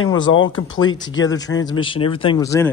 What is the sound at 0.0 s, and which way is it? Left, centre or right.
Speech, left.